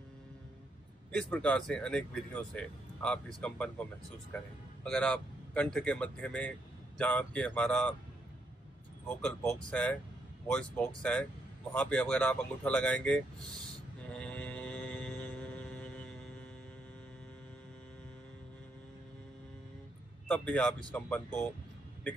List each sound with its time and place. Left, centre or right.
1.1 s speech: centre
4.8 s speech: centre
9.2 s speech: centre
14.0 s mantra: centre
20.2 s speech: centre